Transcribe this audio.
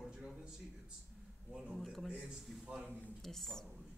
Genovese, it's one of the More common. AIDS defining pathology.